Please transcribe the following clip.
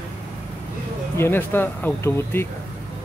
Y en esta Autoboutique.